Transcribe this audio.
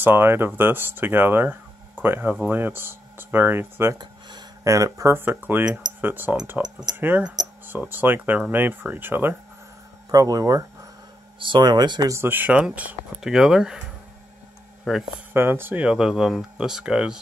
Side of this together quite heavily. It's very thick, and it perfectly fits on top of here, so it's like they were made for each other. Probably were. So anyways, here's the shunt put together. Very fancy, other than this guy's.